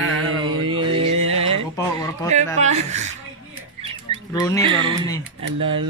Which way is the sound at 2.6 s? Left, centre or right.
Centre.